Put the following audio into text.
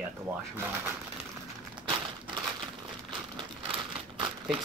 You have to wash them off. Take